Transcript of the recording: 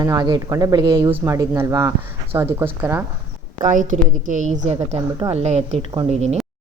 ಹಾಗೆ ಇಟ್ಕೊಂಡೆ. ಬೆಳಗ್ಗೆ ಯೂಸ್ ಮಾಡಿದ್ನಲ್ವಾ, ಸೊ ಅದಕ್ಕೋಸ್ಕರ ಕಾಯಿ ತುರಿಯೋದಕ್ಕೆ ಈಸಿ ಆಗುತ್ತೆ ಅಂದ್ಬಿಟ್ಟು ಅಲ್ಲೇ ಎತ್ತಿಟ್ಕೊಂಡಿದ್ದೀನಿ.